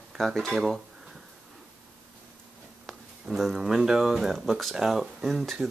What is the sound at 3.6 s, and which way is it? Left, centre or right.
Speech, centre.